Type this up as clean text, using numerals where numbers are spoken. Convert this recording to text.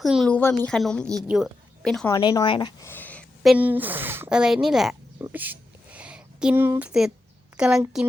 เพิ่งรู้ว่ามีขนมอีกอยู่ เป็นห่อน้อยๆนะ เป็น อะไรนี่แหละ กินเสร็จกำลังกิน